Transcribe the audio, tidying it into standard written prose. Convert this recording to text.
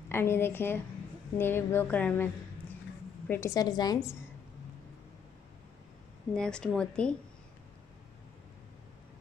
And ये देखें navy blue colour में प्रिटी सा डिज़ाइंस। नेक्स्ट मोती।